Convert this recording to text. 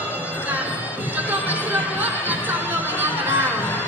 ចាចង្គង់ឲ្យស្រួលពួរប្រយ័ត្នចំលោកអាជ្ញាកណ្ដាល។